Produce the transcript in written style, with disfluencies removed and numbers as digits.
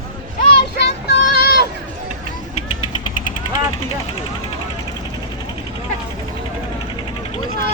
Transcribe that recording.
হ্যাঁ, ঠিক আছে।